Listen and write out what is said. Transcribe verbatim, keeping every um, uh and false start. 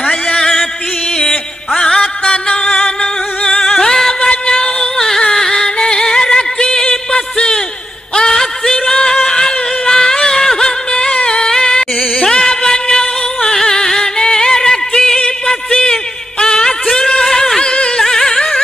हयाती آ نانا۔ وڃون هاڻي رکي بس آسرو الله ۾۔ وڃون هاڻي رکي بس آسرو الله۔